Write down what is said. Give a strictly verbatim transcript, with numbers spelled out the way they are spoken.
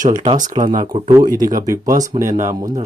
Task ಗಳನ್ನ ಕೊಟ್ಟು ಇದೀಗ ಬಿಗ್ ಬಾಸ್ ಮನೆಯನ್ನ.